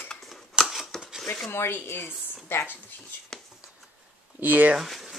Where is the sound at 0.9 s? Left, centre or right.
Centre.